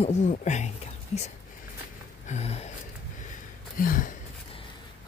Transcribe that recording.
All round, guys. Yeah.